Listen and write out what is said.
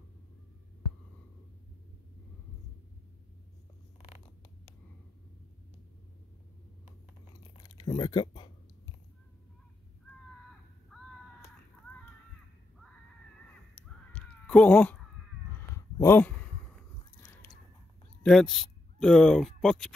Turn back up. Cool, huh? Well, that's the Fox.